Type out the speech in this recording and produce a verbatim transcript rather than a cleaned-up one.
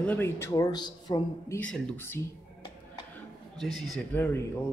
Elevators from Diesel Dusi. This is a very old.